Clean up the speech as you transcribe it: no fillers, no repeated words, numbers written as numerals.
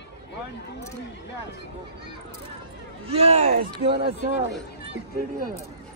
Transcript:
1 2 3 yes go. Yes, Deewana Sahab studio.